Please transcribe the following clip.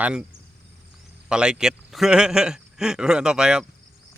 อัน ปลาไหลเก็ต เรื่องต่อไปครับ